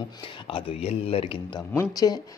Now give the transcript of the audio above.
ಅದು ಎಲ್ಲರಿಗಿಂತ ಮುಂಚೆ.